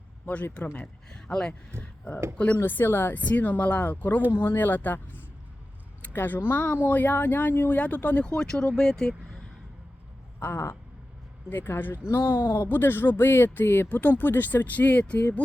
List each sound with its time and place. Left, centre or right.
0.6 s speech: left
1.3 s speech: centre
1.8 s speech: left
3.2 s speech: left
8.2 s speech: centre
10.4 s speech: left